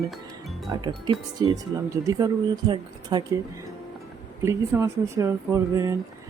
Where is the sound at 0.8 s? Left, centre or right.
Centre.